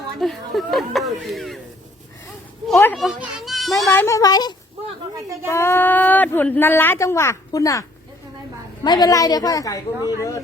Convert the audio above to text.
โอ๊ยโอ๊ยไม่ไหวไม่ไหว เปิดหุ่นนั่นละจังหวะคุณน่ะ ไม่เป็นไรเดี๋ยวค่อย ไก่ก็มีเด้อ